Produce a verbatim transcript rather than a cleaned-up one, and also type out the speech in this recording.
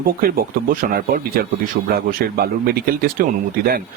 পক্ষের বক্তব্য শোনার পর বিচারপতি শুভ্রা ঘোষের বালুর মেডিকেল টেস্টে অনুমতি দেন।